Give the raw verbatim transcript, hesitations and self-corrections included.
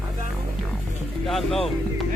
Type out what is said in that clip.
ચાર નવ.